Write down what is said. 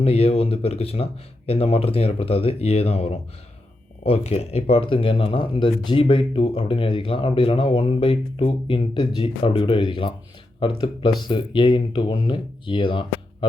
ஏ வந்து பெருக்குச்சுன்னா எந்த மாற்றத்தையும் ஏற்படுத்தாது, ஏ தான் வரும். ஓகே, இப்போ அடுத்து இங்கே என்னென்னா இந்த G by two அப்படின்னு எழுதிக்கலாம். அப்படி இல்லைனா 1/2 இன்ட்டு ஜி அப்படி கூட எழுதிக்கலாம். அடுத்து plus A into 1 ஏ தான்.